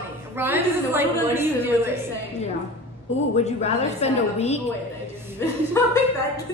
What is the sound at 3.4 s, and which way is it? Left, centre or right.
A woman's voice, left.